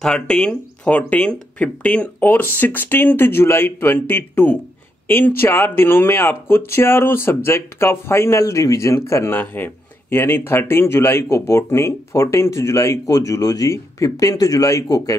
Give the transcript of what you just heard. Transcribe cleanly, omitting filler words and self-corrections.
13, 14, 15 और 16 जुलाई 22, इन 4 दिनों में आपको चारों सब्जेक्ट का फाइनल रिवीजन करना है। यानी 13 जुलाई को बॉटनी, 14 जुलाई को जूलॉजी, 15 जुलाई को।